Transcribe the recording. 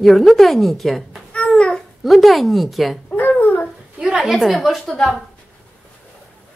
Юр, ну дай Нике. Ну дай Нике. Юра, я тебе вот что дам.